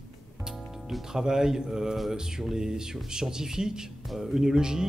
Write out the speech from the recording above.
De travail sur les scientifiques, œnologie.